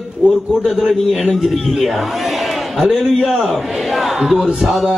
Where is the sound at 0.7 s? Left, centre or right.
Centre.